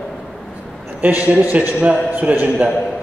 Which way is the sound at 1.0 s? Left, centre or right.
Right.